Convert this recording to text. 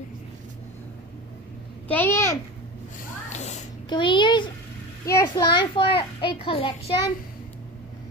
Damien, can we use your slime for a collection?